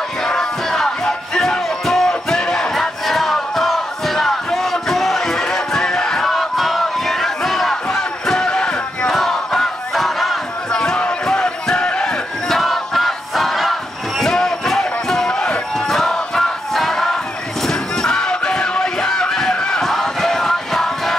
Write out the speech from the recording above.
許すな。奴らを通すな。奴らを通すな。強行許すな。強行許すな。ノーパサラン。ノーパサラン。ノーパサラン。ノーパサラン。安倍はやめろ。安倍はやめ。